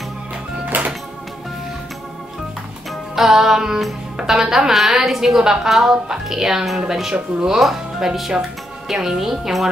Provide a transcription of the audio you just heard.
Pertama-tama di sini gue bakal pakai yang The Body Shop dulu. Body Shop yang ini, yang warna.